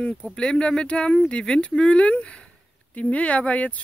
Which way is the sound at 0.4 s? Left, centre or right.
Left.